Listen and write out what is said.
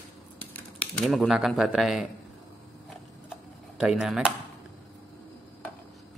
Ini menggunakan baterai Dynamic.